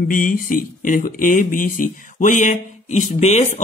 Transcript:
ये देखो ABC, वही है, इस बेस।